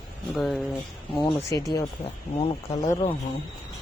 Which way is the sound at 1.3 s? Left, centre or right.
Centre.